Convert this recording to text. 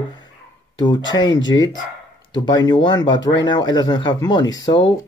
to change it, to buy new one, but right now I doesn't have money, so